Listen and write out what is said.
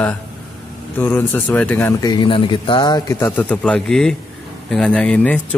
Turun sesuai dengan keinginan kita, kita tutup lagi dengan yang ini.